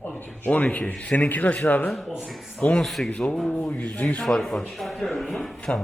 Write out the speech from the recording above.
12. 12. Seninki kaç abi? 18. 18. Oo, %100 fark var. Çıkartıyorum bunu. Tamam.